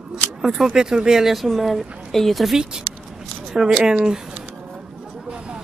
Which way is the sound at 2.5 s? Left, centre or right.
Centre.